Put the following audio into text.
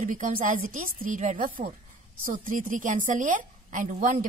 Becomes as it is 3 divided by 4. So 3 3 cancel here and 1.